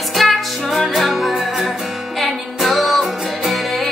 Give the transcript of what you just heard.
Got your number, and you know that it